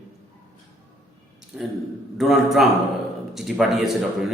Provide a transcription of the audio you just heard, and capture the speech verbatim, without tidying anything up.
Donald Trump চিঠি পাঠিয়েছে doctor.